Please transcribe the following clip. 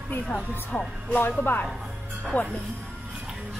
4 32 100 กว่าบาท ขวดหนึ่ง